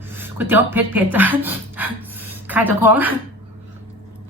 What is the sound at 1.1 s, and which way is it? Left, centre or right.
Music, centre.